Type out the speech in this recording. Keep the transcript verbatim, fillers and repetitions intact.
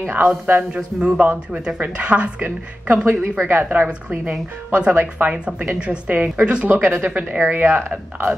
I'll then just move on to a different task and completely forget that I was cleaning once I like find something interesting or just look at a different area. And uh,